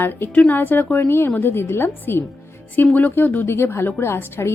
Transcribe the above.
আর একটু নাড়াচাড়া করে নিয়ে এর মধ্যে দিয়ে দিলাম সিম। সিমগুলোকেও দুদিকে ভালো করে আঁশ ছাড়িয়ে।